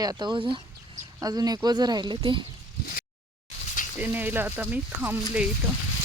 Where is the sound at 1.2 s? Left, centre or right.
Right.